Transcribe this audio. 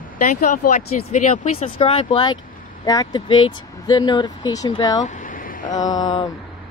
Thank you all for watching this video. Please subscribe, like, activate the notification bell.